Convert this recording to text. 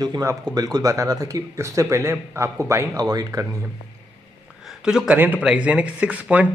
जो कि मैं आपको बिल्कुल बता रहा था कि इससे पहले आपको बाइंग अवॉइड करनी है। तो जो करेंट प्राइस है यानी कि 6.